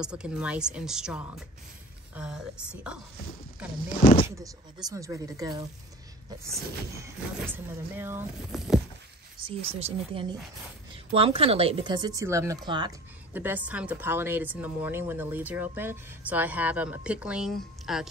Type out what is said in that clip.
It's looking nice and strong. Let's see. Oh, got a male too. This one's ready to go. Let's see. Now there's another male. See if there's anything I need. Well, I'm kind of late because it's 11 o'clock. The best time to pollinate is in the morning when the leaves are open. So I have a pickling.